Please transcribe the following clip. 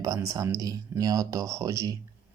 Pan Samedi, nie o to chodzi.